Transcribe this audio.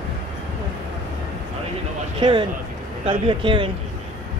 I don't even know why she Karen. Gotta be a Karen.